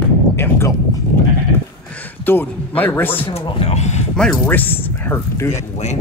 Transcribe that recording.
And go. Dude, my wrists hurt, dude.